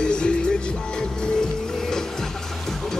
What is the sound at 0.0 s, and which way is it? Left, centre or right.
Music, centre.